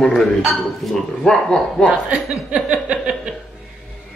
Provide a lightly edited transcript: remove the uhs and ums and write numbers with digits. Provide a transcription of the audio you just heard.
What? Nothing.